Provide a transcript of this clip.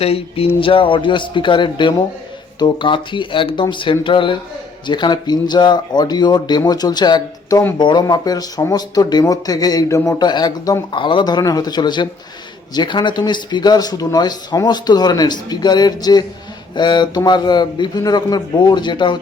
সেই পিঞ্জা অডিও স্পিকারের ডেমো। তো কাঁথি একদম সেন্ট্রালে, যেখানে পিঞ্জা অডিও ডেমো চলছে, একদম বড় মাপের। সমস্ত ডেমোর থেকে এই ডেমোটা একদম আলাদা ধরনের হতে চলেছে, যেখানে তুমি স্পিকার শুধু নয়, সমস্ত ধরনের স্পিকারের যে তোমার বিভিন্ন রকমের বোর্ড, যেটা।